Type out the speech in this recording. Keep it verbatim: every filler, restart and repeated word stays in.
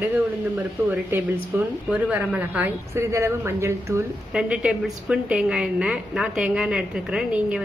கடுகு உளுந்தம் பருப்பு ஒரு டேபிள் ஸ்பூன், ஒரு வரமிளகாய், சிறிதளவு மஞ்சள் தூள், ரெண்டு டேபிள் ஸ்பூன் தேங்காய் எண்ணெய். நான் தேங்காய் எண்ணெய் எடுத்துக்கிறேன். நீங்கள்.